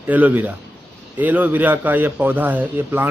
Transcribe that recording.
Aloe vera. Aloe vera का ये पौधा है, ये प्लांट।